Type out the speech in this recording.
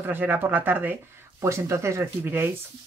Será por la tarde, pues entonces recibiréis.